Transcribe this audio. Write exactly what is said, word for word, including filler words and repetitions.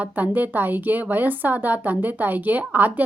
ತಂದೆ ತಾಯಿಗೆ, ವಯಸ್ಸಾದ ತಂದೆ ತಾಯಿಗೆ ಆದ್ಯ.